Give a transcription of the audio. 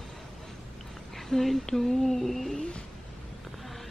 What can I do?